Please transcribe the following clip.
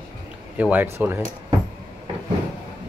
ये white soul है।